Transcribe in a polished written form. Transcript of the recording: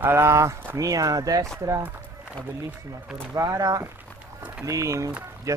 Alla mia destra la bellissima Corvara, lì